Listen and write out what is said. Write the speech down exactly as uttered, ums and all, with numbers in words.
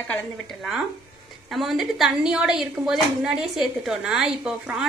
கலந்து விட்டுடலாம். நம்ம வந்துட்டு தண்ணியோட இருக்கும்போதே முன்னாடியே சேர்த்துட்டோம்னா இப்போ ஃப்ரான்.